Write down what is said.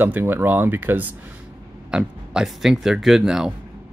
Something went wrong because I think they're good now.